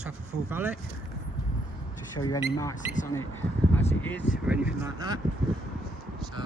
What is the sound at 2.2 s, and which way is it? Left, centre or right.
Speech, centre.